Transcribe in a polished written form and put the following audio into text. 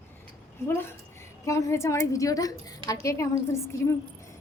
বলো কেমন হয়েছে আমার এই ভিডিওটা, আর কে কে আমার মতন স্কিম।